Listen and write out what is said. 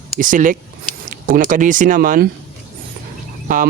I-select. Kung naka-DC naman,